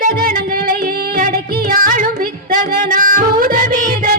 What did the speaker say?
கணங்களையே அடக்கி ஆளும் வித்தகனா. பூதவேத.